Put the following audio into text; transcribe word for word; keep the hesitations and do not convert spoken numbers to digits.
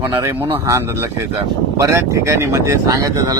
होणार आहे, म्हणून हा अंदाज लक्षात घ्यायचा. बऱ्याच ठिकाणी म्हणजे सांगायचं झालं.